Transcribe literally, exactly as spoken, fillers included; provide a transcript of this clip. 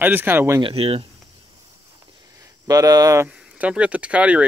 I just kind of wing it here. But uh, don't forget the Tecate.